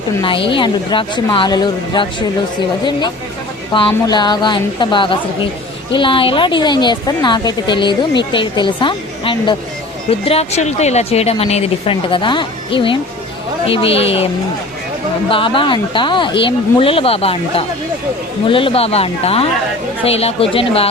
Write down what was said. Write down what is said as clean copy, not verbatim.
ఉన్నాయి. అండ్ రుద్రాక్ష మాలలు, రుద్రాక్షలు, శివజండి పాములాగా ఎంత బాగా అసలుకి ఇలా ఎలా డిజైన్ చేస్తారో నాకైతే తెలియదు, మీకైతే తెలుసా? అండ్ రుద్రాక్షలతో ఇలా చేయడం అనేది డిఫరెంట్ కదా. ఇవి బాబా అంట, ఏం ముళ్ళల బాబా అంట, ముళ్ళల బాబా అంట. సో ఇలా కూర్చొని బాగా.